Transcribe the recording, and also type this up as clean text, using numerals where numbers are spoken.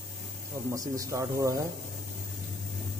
और machine start हो रहा है।